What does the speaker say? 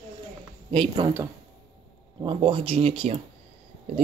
E aí pronto, ó. Uma bordinha aqui, ó. Eu